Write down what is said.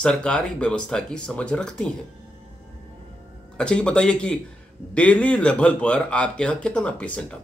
सरकारी व्यवस्था की समझ रखती हैं। अच्छा, ये बताइए कि डेली लेवल पर आपके यहां कितना पेशेंट आता?